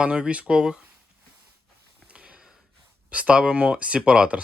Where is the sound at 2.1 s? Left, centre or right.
Right.